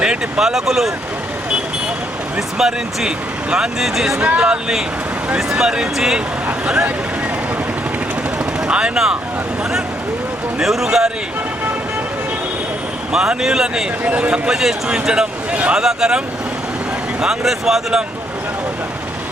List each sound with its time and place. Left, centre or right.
0.0 s speech: centre
2.6 s speech: centre
4.2 s speech: centre
5.4 s speech: centre
8.6 s speech: centre
10.6 s speech: centre
13.1 s speech: centre
14.0 s speech: right
14.5 s speech: centre